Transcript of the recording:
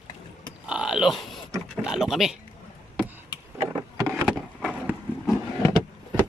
Alo. Talo kami.